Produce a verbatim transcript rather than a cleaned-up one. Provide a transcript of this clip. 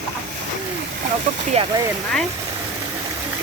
เราก็เปียกเลยเห็นไหม